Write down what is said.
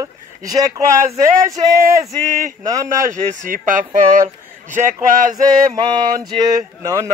J'ai croisé Jésus, non, non, je suis pas folle. J'ai croisé mon Dieu, non, non.